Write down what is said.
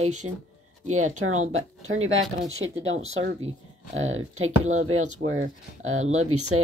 Yeah, turn your back on shit that don't serve you. Take your love elsewhere. Love yourself.